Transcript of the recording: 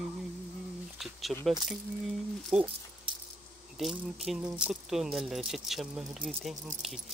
ちゃちゃまる。お、電気のことならちゃちゃまる電気。